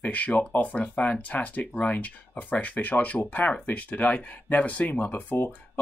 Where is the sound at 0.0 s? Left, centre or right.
Left.